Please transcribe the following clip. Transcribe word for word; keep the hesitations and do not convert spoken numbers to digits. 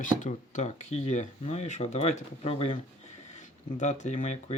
Ось тут, так, є. Ну і що, давайте попробуємо дати йому якусь.